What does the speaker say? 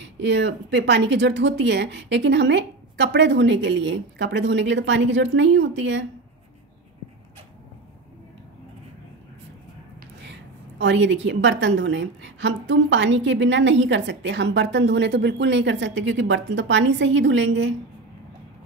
पे पानी की ज़रूरत होती है, लेकिन हमें कपड़े धोने के लिए तो पानी की ज़रूरत नहीं होती है। और ये देखिए बर्तन धोने, हम तुम पानी के बिना नहीं कर सकते। हम बर्तन धोने तो बिल्कुल नहीं कर सकते क्योंकि बर्तन तो पानी से ही धुलेंगे।